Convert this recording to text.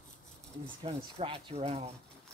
is kind of scratch around.